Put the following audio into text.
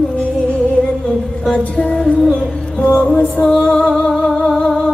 เวียนก็ช่าง พอสอ